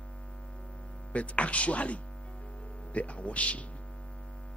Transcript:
But actually, they are watching you.